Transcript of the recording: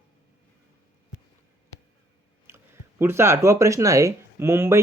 पुढचा आठवा प्रश्न आहे, मुंबई.